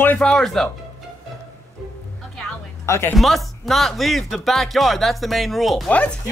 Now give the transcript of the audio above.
24 hours though. Okay, I'll win. Okay. You must not leave the backyard. That's the main rule. What? You